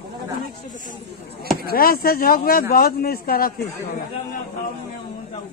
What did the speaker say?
Base से झोंकबे, बहुत miss करा थी।